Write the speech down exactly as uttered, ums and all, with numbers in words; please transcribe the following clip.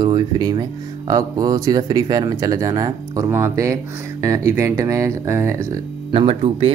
वो भी फ्री में। आपको सीधा फ्री फायर में चला जाना है और वहाँ पे इवेंट में नंबर टू पे।